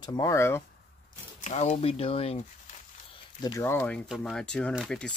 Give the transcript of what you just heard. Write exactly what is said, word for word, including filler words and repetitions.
Tomorrow, I will be doing the drawing for my two hundred fifty.